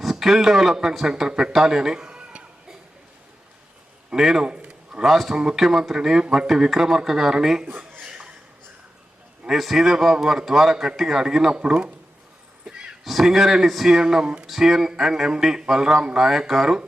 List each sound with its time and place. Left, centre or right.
0.0 s a man's voice: centre
4.1 s speech: centre
4.4 s a sound: right
5.0 s speech: centre
9.4 s speech: centre
13.1 s speech: centre
14.4 s speech: centre